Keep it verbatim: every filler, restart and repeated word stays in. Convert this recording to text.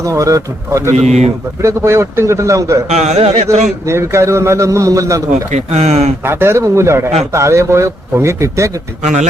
ഓരോ ട്രിപ്പ് ഓരോ ട്രിപ്പ് പോകുന്നത്. ഇവിടെയൊക്കെ പോയാൽ ഒട്ടും കിട്ടില്ല നമുക്ക്. ആ, അത് അത് എത്ര നേവിക്കാർ വന്നാലും ഒന്നും മുങ്ങൽ നടക്കില്ല. ഓക്കെ ആ നാട്ടുകാർ മുങ്ങൂല അവിടെ. അവിടെ താഴെ പോയി പൊങ്ങി കിട്ടിയാ കിട്ടി. ആണല്ലേ?